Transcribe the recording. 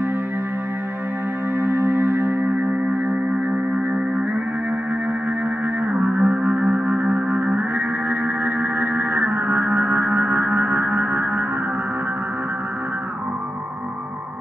(no speech)